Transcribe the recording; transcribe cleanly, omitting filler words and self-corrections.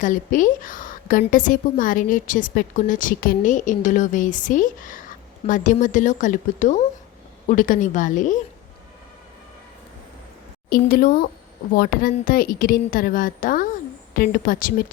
కలిపి గంట సేపు మ్యారినేట్ చేసి పెట్టుకున్న చికెన్ని ఇందులో వేసి మధ్య మధ్యలో కలుపుతూ ఉడకనివ్వాలి. ఇందులో వాటర్ అంతా ఎగిరిన తర్వాత 2 పచ్చిమిర్చి.